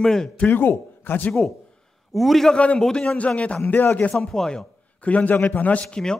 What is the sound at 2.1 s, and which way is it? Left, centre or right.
Speech, centre.